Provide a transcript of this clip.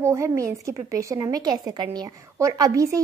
वो है मेंस की प्रिपरेशन हमें कैसे करनी है। और अभी से।